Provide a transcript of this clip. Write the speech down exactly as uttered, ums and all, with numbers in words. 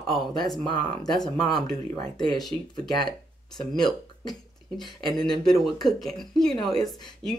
Oh, that's mom. That's a mom duty right there. She forgot some milk and in the middle of cooking. You know, it's you.